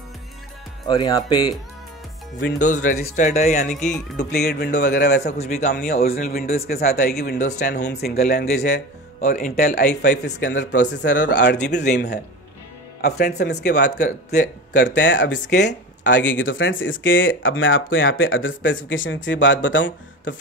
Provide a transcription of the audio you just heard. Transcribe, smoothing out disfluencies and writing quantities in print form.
और यहाँ पे विंडोज़ रजिस्टर्ड है, यानी कि डुप्लीकेट विंडो वगैरह वैसा कुछ भी काम नहीं है। ओरिजिनल विंडो इसके साथ आएगी। Windows 10 home single language है और इंटेल i5 इसके अंदर प्रोसेसर और 8 GB RAM है। अब फ्रेंड्स हम इसके बात करते हैं अब इसके आगे की। तो फ्रेंड्स इसके अब मैं आपको यहाँ पे अदर स्पेसिफिकेशन की बात बताऊँ तो।